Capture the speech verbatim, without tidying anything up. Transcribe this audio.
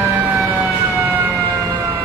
(no speech)